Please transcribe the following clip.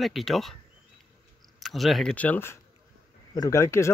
Plekje toch? Dan zeg ik het zelf. Maar doe ik elke keer zelf.